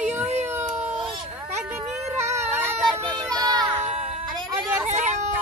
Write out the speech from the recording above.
Yuyun, Tante Nira. Tante Nira. Ada.